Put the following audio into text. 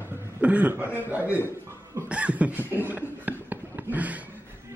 What is that?